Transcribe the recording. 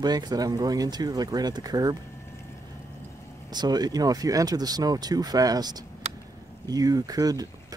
Bank that I'm going into, like right at the curb. So, you know, if you enter the snow too fast, you could